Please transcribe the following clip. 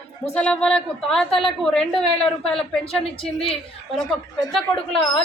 ముసలవ్వలకు, తాతలకు 2000 రూపాయల పెన్షన్ ఇచ్చింది. మరొక పెద్ద కొడుకుల.